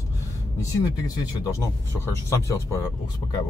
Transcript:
Не сильно пересвечивает, должно все хорошо. Сам себя успокаиваю.